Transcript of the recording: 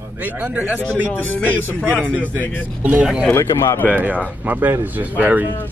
They underestimate the space you get on these things. But look at my bed, you all. My bed is just very,